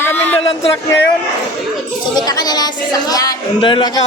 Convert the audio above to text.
Kami dalang truck ngayon. Sumita ka na lang sa sasakyan. Hindi lang.